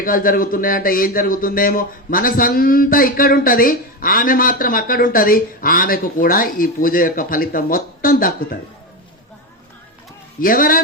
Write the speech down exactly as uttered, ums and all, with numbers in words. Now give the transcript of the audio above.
జరుగుతున్నాయంటే ఏం జరుగుతుందేమో, మనసంతా ఇక్కడ ఉంటుంది, ఆమె మాత్రం అక్కడ ఉంటుంది. ఆమెకు కూడా ఈ పూజ యొక్క ఫలితం మొత్తం దక్కుతుంది. ఎవరైనా.